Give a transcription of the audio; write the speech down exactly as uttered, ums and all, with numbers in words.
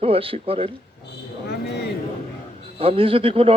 বাসী করেন। আমি যদি কোনো।